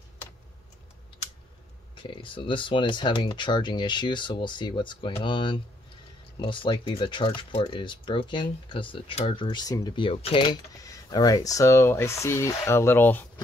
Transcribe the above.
Okay, so this one is having charging issues, so we'll see what's going on. Most likely the charge port is broken because the chargers seem to be okay. Alright, so I see a little